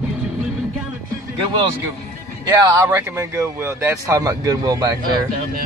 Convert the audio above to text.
Goodwill's good. Yeah, I recommend Goodwill. Dad's talking about Goodwill back there.